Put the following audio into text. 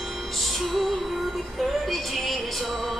Soon you'll be 30 years old.